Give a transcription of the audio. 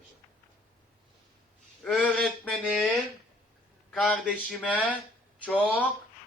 Öğretmenim kardeşime çok.